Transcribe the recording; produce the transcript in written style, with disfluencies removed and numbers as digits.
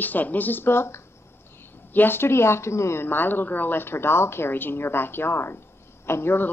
Said, "Mrs. Book, yesterday afternoon my little girl left her doll carriage in your backyard, and your little